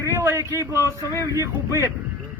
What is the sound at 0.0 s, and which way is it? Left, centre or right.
A man's voice, right.